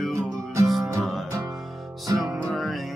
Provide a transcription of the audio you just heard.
Use my submarine.